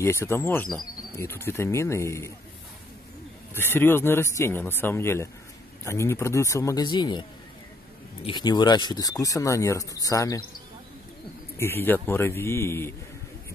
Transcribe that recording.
Есть это можно. И тут витамины, и это серьезные растения на самом деле. Они не продаются в магазине. Их не выращивают искусственно, они растут сами. Их едят муравьи и